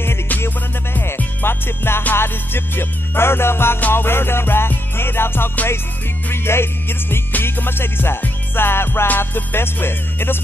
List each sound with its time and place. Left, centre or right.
0.9 s music: left